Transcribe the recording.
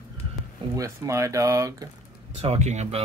With my dog, talking about.